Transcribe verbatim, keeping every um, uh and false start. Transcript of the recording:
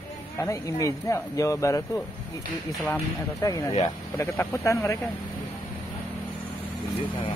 Karena image-nya Jawa Barat tuh Islam atau teh gini. Iya. Pada ketakutan mereka. Jadi.